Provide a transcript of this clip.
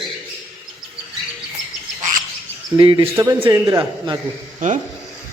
నీ డిస్టర్బెన్స్ ఏందిరా నాకు?